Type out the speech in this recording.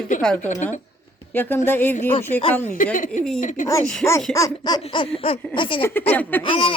Kartonu. Yakında ev diye bir şey kalmayacak. Evi yiyip bitirecek. Yapma.